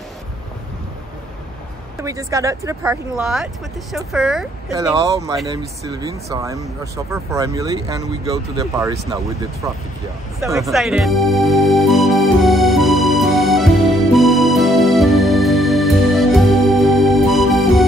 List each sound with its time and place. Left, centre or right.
2.0 s speech: centre
10.4 s music: centre